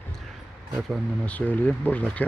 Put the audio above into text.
Efendime söyleyeyim. Buradaki